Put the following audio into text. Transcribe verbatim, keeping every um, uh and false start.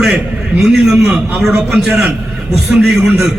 മുന്നിൽ നിന്ന് അവരോടൊപ്പം ചേരാൻ മുസ്ലിം ലീഗുമുണ്ട്.